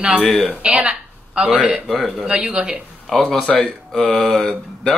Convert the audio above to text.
No. Yeah. And go ahead. Go ahead. No, you go ahead. I was gonna say, that.